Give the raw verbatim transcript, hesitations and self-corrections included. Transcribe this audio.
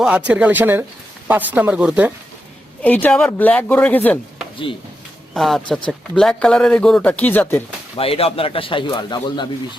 আজকের কালেকশনের পাঁচ নাম্বার গরুতে। এইটা আবার ব্ল্যাক গরু রেখেছেন? জি। আচ্ছা আচ্ছা, ব্ল্যাক কালারের এই গরুটা কি জাতের? ভাই, এটা আপনার একটা শাহিওয়াল, ডাবল নাভি।